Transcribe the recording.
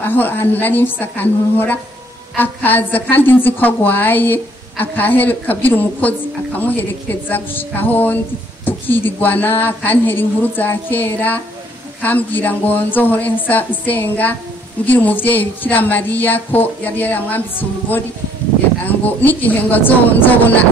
Aho ahantu nari mfise akantu nkora, akaza kandi nzi ko agwaye, akabwira umukozi akamuherekeza gushika aho ndi, tukirigwana, akantera inkuru za kera, akambwira ngo nzohore nsenga mbwira umuvyeyi Bikira Mariya ko yari yaramwambitse urugori, ngo n'igihe ngo nzobona.